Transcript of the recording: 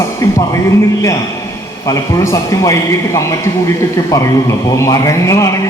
സത്യം പറയുന്നില്ല. പലപ്പോഴും സത്യം വൈകിട്ട് കമ്മിറ്റി കൂടിയിട്ടൊക്കെ പറയുള്ളൂ. അപ്പോൾ മരങ്ങളാണെങ്കിൽ.